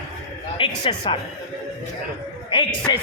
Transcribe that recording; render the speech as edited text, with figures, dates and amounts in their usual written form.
160. 100.